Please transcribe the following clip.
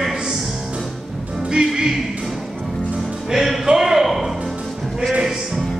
Es divino. El coro es.